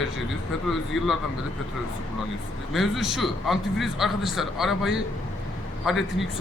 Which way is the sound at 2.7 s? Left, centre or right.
Centre.